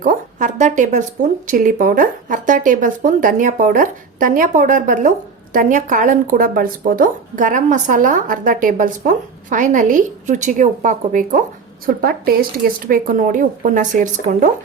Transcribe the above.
ಅರ್ಧ table spoon chilli powder, ಅರ್ಧ table spoon ಧನಿಯಾ powder. ಧನಿಯಾ powder ಬದಲು ಧನಿಯಾ ಕಾಳನ್ನು ಕೂಡ ಬಳಸ್ಬೋದು. ಗರಂ ಮಸಾಲ ಅರ್ಧ table spoon. Finally ರುಚಿಗೆ ಉಪ್ಪು ಹಾಕೋಬೇಕು. ಸ್ವಲ್ಪ ಟೇಸ್ಟ್ಗೆ ಎಷ್ಟು ಬೇಕು ನೋಡಿ ಉಪ್ಪನ್ನು ಸೇರಿಸ್ಕೊಂಡು.